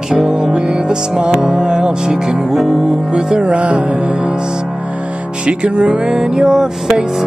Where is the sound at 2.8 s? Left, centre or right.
Centre.